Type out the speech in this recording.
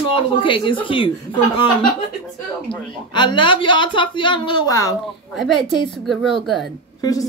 Small little cake is cute. From I love y'all. Talk to y'all in a little while. I bet it tastes good, real good.